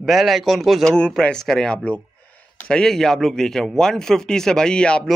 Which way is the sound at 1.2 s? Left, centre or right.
Centre.